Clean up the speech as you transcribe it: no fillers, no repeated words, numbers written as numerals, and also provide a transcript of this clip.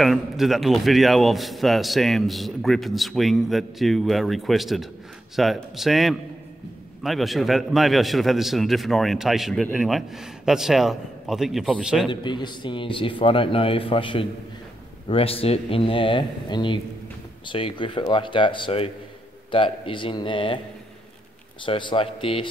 Going to do that little video of Sam's grip and swing that you requested. So, Sam, maybe I should have had this in a different orientation, but anyway, that's how I think you've probably seen it. The biggest thing is if I don't know if I should rest it in there, and you grip it like that, so that is in there, so it's like this.